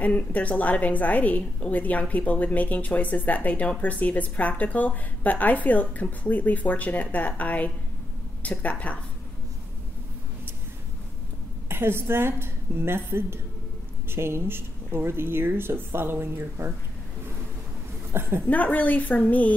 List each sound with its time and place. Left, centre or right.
0.0 s a woman's voice: left
11.7 s speech: right
18.1 s speech: right
18.5 s a woman's voice: left